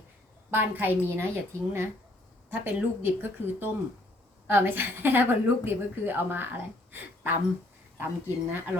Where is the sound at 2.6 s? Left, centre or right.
Right.